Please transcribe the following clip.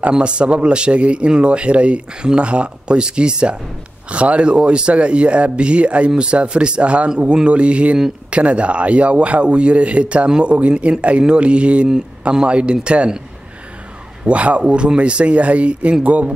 Ama sabab la sheegay in loo xiray xubnaha qoyskiisa. Khaalid oo isaga iyo aabihii ay musaafiris ahaan ugu nool yihiin Kanada ayaa waxa uu yidhi xitaa ma ogin in ay nool yihiin ama ay dhinteen. Waxa uu rumaysan yahay in goob.